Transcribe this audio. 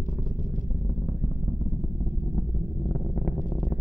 (no speech)